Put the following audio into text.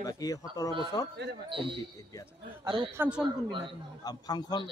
বাকী 17 বছৰ কমপ্লিট এই বিয়াত। আৰু ফাংচন কোনদিনা তোমাৰ? ফাংচন।